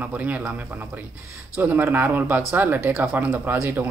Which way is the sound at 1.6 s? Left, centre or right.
Right.